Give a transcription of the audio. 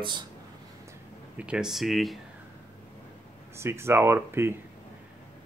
You can see 6 hour P.